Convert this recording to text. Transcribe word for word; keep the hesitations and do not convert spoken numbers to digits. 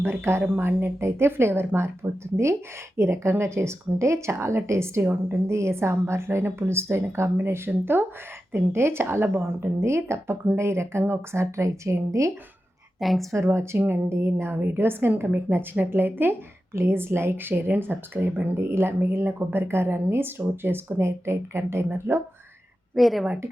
కొబ్బరి కారం మాడినట్టయితే ఫ్లేవర్ మారిపోతుంది. ఈ రకంగా చేసుకుంటే చాలా టేస్టీగా ఉంటుంది. ఏ సాంబార్లో అయినా పులుసుతో అయినా కాంబినేషన్తో తింటే చాలా బాగుంటుంది. తప్పకుండా ఈ రకంగా ఒకసారి ట్రై చేయండి. Thanks for watching అండి. నా వీడియోస్ కనుక మీకు నచ్చినట్లయితే please like, share and subscribe అండి. ఇలా మిగిలిన కొబ్బరి కారాన్ని స్టోర్ చేసుకునే ఎయిర్ టైట్ కంటైనర్లో వేరే వాటికి.